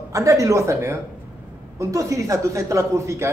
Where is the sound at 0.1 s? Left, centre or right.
Right.